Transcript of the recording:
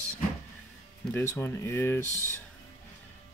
This one is.